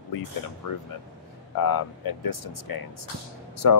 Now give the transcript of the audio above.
leap in improvement and distance gains. So.